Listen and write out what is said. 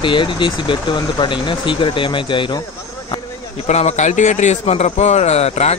ATTC bed வந்து பார்த்தீங்கன்னா சீக்கிரம் டேமேஜ் ஆயிரும். இப்போ நம்ம கல்டிவேட்டர் யூஸ் பண்ணுறப்போ.